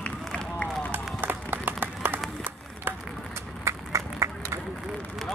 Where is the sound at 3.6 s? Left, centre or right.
Right.